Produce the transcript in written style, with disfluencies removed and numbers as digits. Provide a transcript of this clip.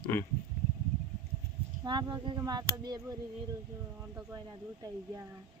માર તો કે મારે તો બે બોરી જીરું છે, આમ તો કોઈના લૂંટાઈ ગયા.